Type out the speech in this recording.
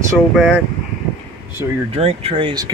So back, so your drink trays